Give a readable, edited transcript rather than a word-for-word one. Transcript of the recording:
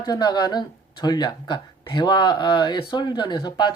빠져나가는 전략, 그러니까 대화의 썰전에서.